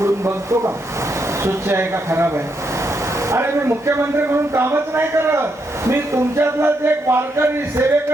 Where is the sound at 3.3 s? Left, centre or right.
Right.